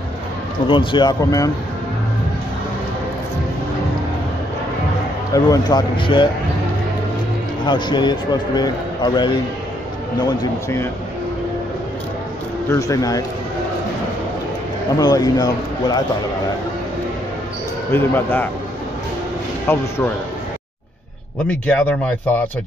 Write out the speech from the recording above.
We're going to see Aquaman. Everyone talking shit. How shitty it's supposed to be already. No one's even seen it. Thursday night. I'm going to let you know what I thought about it. What do you think about that? I'll destroy it. Let me gather my thoughts. I